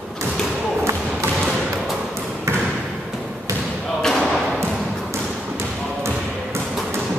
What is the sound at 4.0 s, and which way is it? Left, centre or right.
Thump, centre.